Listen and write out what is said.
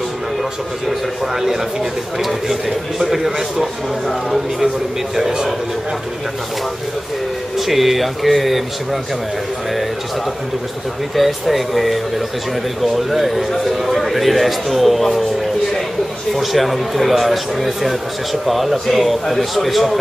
Una grossa occasione per Coralli alla fine del primo tempo. Poi per il resto non mi vengono in mente adesso delle opportunità clamorose. Sì, anche, mi sembra anche a me. C'è stato appunto questo colpo di testa e l'occasione del gol, e per il resto forse hanno avuto la supremazia del possesso palla, però come spesso accade.